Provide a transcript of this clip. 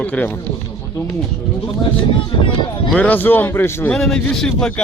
Окремо. Ми разом прийшли. У мене найбільший плакат.